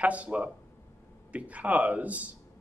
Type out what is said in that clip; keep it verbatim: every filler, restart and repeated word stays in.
Tesla because